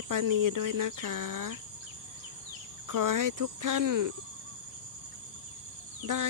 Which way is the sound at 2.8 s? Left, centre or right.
Right.